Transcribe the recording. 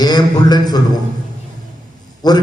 ஏன் புள்ளன்னு சொல்லுவோம். ஒரு